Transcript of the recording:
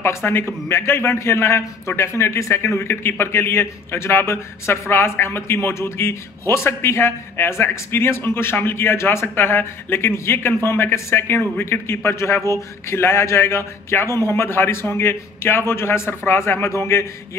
पाकिस्तान ने एक mega event खेलना है तो definitely second wicket keeper के लिए जनाब सरफराज अहमद की मौजूदगी हो सकती है, as a experience उनको शामिल किया जा सकता है, लेकिन ये कंफर्म है कि second wicket keeper जो है वो खिलाया जाएगा। क्या वो मोहम्मद हारिस होंगे, क्या वो जो है सरफराज अहमद होंगे, ये।